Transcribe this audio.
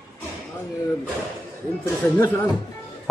Interesseñoso.